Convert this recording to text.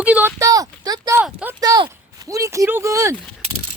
여기 넣었다! 넣었다! 넣었다! 우리 기록은!